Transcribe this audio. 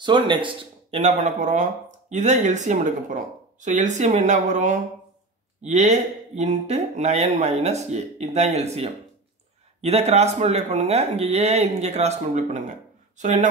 So next என்ன பண்ண போகிறோம்? இதை எல்சிஎம் எடுக்க போகிறோம். ஸோ எல்சிஎம் என்ன வரும்? A into 9 minus A, இதுதான் எல்சிஎம். இதை கிராஸ் மல்டிப்ளை பண்ணுங்க, இங்கே ஏ இங்கே கிராஸ் மல்டிப்ளை பண்ணுங்க. ஸோ என்ன